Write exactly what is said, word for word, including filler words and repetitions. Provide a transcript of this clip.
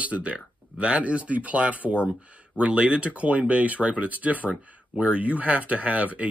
There. That is the platform related to Coinbase, right? But it's different, where you have to have a